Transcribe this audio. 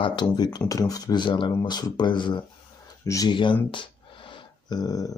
Um triunfo de Vizela era uma surpresa gigante.